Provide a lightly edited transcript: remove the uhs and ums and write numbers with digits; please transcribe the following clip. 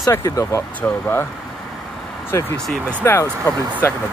2nd of October. So if you're seeing this now, it's probably the 2nd of